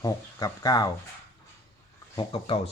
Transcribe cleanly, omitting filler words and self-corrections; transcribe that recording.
6 กับ 9 6 กับ 9